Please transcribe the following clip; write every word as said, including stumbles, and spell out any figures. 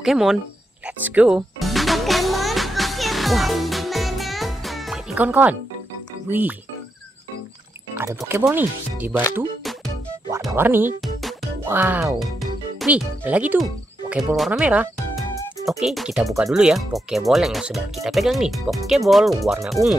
Pokemon. Let's go. Pokemon, Pokemon. Wow. Ini kawan-kawan. Wih, ada Pokeball nih di batu warna-warni. Wow. Wih, ada lagi tuh Pokeball warna merah. Oke, kita buka dulu ya Pokeball yang sudah kita pegang nih. Pokeball warna ungu.